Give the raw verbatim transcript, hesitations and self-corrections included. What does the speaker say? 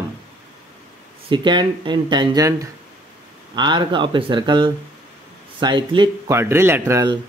Secant and tangent, arc of a circle, cyclic quadrilateral.